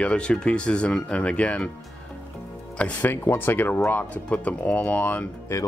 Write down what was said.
The other two pieces, and again, I think once I get a rock to put them all on,